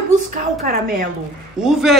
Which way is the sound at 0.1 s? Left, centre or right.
Right.